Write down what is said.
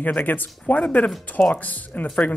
Here that gets quite a bit of talks in the fragrance